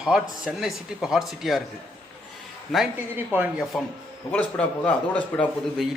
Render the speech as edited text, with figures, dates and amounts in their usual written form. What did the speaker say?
Hot Chennai city இப்போ hot சிட்டியாக இருக்குது. 93 FM எவ்வளோ ஸ்பீடாக போதோ அதோட ஸ்பீடாக போகுது வெயில்.